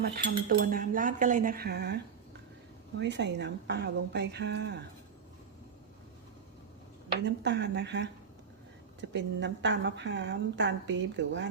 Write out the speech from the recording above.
มาทำตัวน้ำราดกันเลยนะคะ ไว้ใส่น้ำเปล่าลงไปค่ะ ด้วยน้ำตาลนะคะ จะเป็นน้ำตาลมะพร้าวน้ำตาลปี๊บหรือว่า